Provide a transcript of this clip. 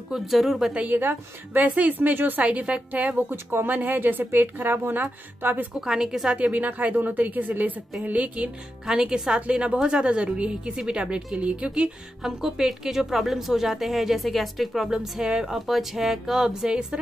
को ज़रूर बताइएगा। वैसे इसमें जो साइड इफेक्ट है वो कुछ कॉमन है, जैसे पेट खराब होना, तो आप इसको खाने के साथ या बिना खाए दोनों तरीके से ले सकते हैं, लेकिन खाने के साथ लेना बहुत ज़्यादा ज़रूरी है किसी भी टैबलेट के लिए, क्योंकि हमको पेट के जो प्रॉब्लम्स हो जाते हैं जैसे गैस्ट्रिक प्रॉब्लम्स है, अपच है, कब्ज है, इस तरह।